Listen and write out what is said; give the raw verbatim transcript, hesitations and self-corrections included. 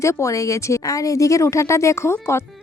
পড়ে গেছে। আর এদিকের উঠানটা দেখো কত।